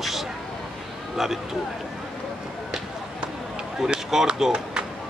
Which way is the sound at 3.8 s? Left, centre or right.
Centre.